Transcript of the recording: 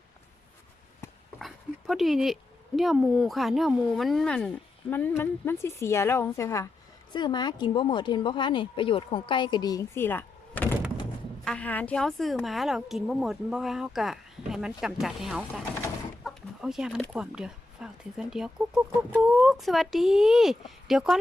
พอดีนี่เนื้อหมูค่ะ เนื้อหมูมันสิเสียแล้วจั่งซี้ค่ะ ซื้อมากินบ่หมด เห็นบ่คะนี่ ประโยชน์ของไก่ก็ดีจั่งซี้ล่ะ อาหารที่เฮาซื้อมาแล้วกินบ่หมดบ่คะ เฮาก็ให้มันกำจัดให้เฮาซะ โอ้ย อย่ามันขวม เดี๋ยวฟ้าวถือกัน เดี๋ยว กุ๊กกุ๊กกุ๊กกุ๊ก สวัสดี เดี๋ยวก่อน